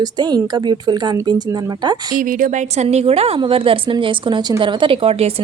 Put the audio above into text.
చూస్తే ఇంకా బ్యూటిఫుల్గా అనిపించింది అనమాట. ఈ వీడియో బైట్స్ అన్నీ కూడా అమ్మవారి దర్శనం చేసుకుని వచ్చిన తర్వాత రికార్డ్ చేసిన.